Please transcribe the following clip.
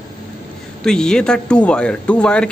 तो ये था to wire. To wire.